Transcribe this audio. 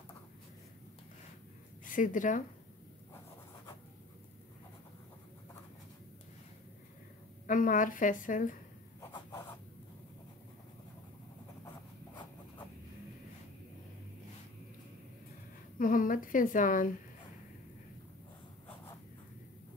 Sidra, Ammar Faisal, Mohammad Faizan.